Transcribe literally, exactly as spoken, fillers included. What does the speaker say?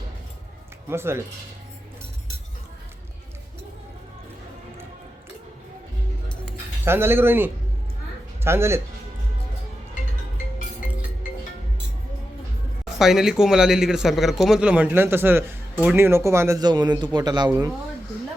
मस्त झाले. छान झाले का रोहिणी? छान झालेत. फायनली कोमल आलेली इकडे स्वयंपाक. कोमल, तुला म्हटलं ना तसं ओढणी नको बांधत जाऊ म्हणून तू पोटाला आवळून.